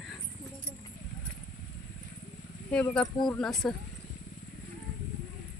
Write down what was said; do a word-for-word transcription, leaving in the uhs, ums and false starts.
हे बघा पूर्ण असं.